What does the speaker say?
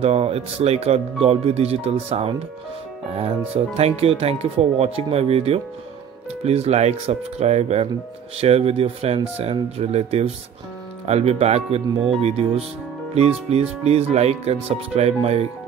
It's like a Dolby Digital sound. And so thank you for watching my video. Please like, subscribe and share with your friends and relatives. I'll be back with more videos. Please, please, please like and subscribe my